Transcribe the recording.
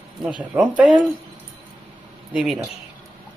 No se rompen. Divinos.